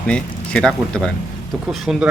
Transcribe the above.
আপনি সেটা করতে পারেন। তো খুব সুন্দর।